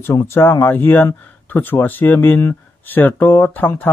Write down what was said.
Chungchangah hian thuchhuah siamin Serto Thangthang.